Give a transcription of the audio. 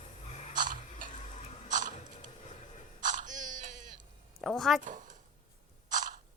Oha.